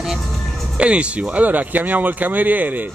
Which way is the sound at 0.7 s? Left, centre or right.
Right.